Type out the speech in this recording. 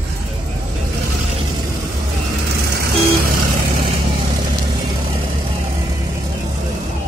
(no speech)